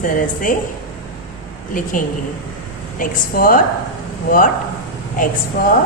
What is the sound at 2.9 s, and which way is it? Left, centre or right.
A woman's voice, left.